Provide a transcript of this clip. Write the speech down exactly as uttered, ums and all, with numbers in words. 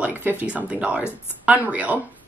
Like fifty something dollars. It's unreal.